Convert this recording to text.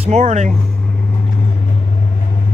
Morning.